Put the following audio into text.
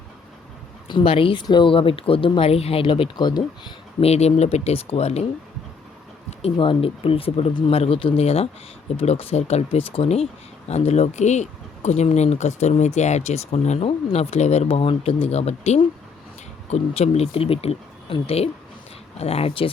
మరీ స్లోగా పెట్టుకోవద్దు, మరీ హైలో పెట్టుకోవద్దు, మీడియంలో పెట్టేసుకోవాలి. ఇగోండి పులుసు ఇప్పుడు మరుగుతుంది కదా, ఇప్పుడు ఒకసారి కలిపేసుకొని అందులోకి కొంచెం నేను కస్తూరి మేతి యాడ్ చేసుకున్నాను. నా ఫ్లేవర్ బాగుంటుంది కాబట్టి కొంచెం లిటిల్ బిట్ అంతే అది యాడ్.